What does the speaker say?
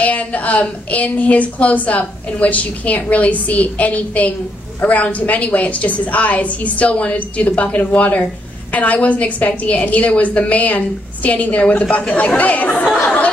And in his close-up, in which you can't really see anything around him anyway, it's just his eyes, he still wanted to do the bucket of water. And I wasn't expecting it, and neither was the man standing there with the bucket like this.